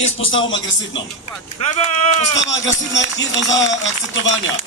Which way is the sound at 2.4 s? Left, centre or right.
Left.